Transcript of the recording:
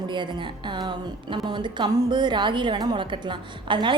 முடியாதுங்க. நம்ம வந்து கம்பு ராகியில் வேணால் முளைக்கட்டலாம். அதனால்.